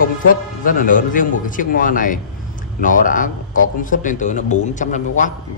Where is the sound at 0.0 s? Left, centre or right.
Left.